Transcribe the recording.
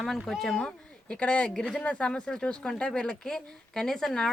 గ్రామానికి వచ్చాము. ఇక్కడ గిరిజనుల సమస్యలు చూసుకుంటే వీళ్ళకి కనీసం.